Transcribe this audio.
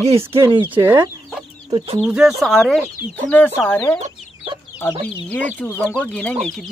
इसके नीचे तो चूजे सारे, इतने सारे। अभी ये चूजों को गिनेंगे कितने।